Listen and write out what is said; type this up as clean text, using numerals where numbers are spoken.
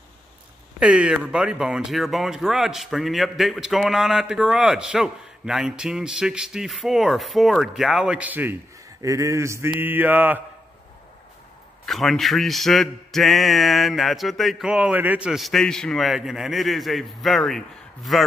Hey everybody, Bones here, Bones Garage, bringing you update what's going on at the garage. So, 1964 Ford Galaxie. It is the country sedan. That's what they call it. It's a station wagon, and it is a very, very